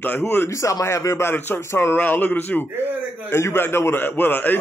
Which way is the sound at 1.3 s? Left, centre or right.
Left.